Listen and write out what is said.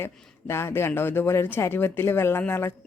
ഇത് കണ്ടോ, ഇതുപോലെ ഒരു ചരുവത്തിൽ വെള്ളം.